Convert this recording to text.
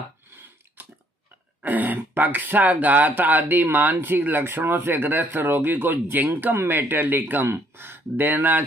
पक्षाघात आदि मानसिक लक्षणों से ग्रस्त रोगी को जिंकम मेटेलिकम देना।